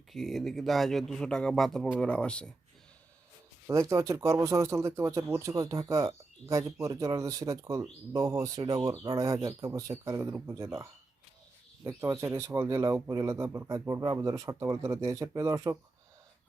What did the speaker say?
কি এদিকে দেখা যাবে 200 টাকা ভাতা পড়বে না মাসে। তো দেখতে পাচ্ছেন কর্মসংস্থান দেখতে পাচ্ছেন মুন্সিগঞ্জ, ঢাকা, গাজীপুর জেলার সিরাজগঞ্জ, লৌহ, শ্রীনগর, 2500, কাপাসিয়া, কালীগঞ্জ উপজেলা। দেখতে পাচ্ছেন এই সকল জেলা উপজেলাতে আপনার কাজ পড়বে। আমাদের শর্তাবলী তারা দিয়েছেন। প্রিয় দর্শক।